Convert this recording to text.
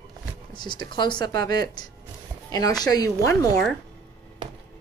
It's just a close-up of it. And I'll show you one more.